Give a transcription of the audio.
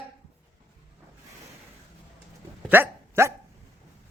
Set, set.